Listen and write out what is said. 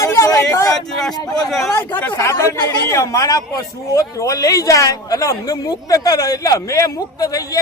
તો એક જ રસ્તો છે કે સાબરડેરી અમારા પશુઓ તો લઈ જાય અને અમને મુક્ત કરે, એટલે અમે મુક્ત થઈએ.